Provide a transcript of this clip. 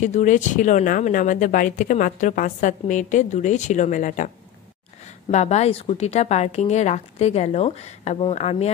দূরে ছিল না, মানে আমাদের বাড়ি থেকে মাত্র 5-7 মিনিটের দূরেই ছিল মেলাটা। বাবা স্কুটিটা পার্কিংয়ে রাখতে গেল এবং আমি।